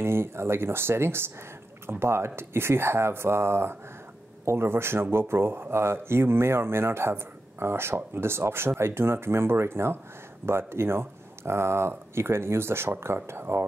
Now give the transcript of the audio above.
Any like, you know, settings. But if you have older version of GoPro, you may or may not have this option. I do not remember right now, but you know, you can use the shortcut or